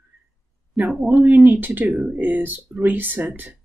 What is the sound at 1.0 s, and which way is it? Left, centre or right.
Speech, right.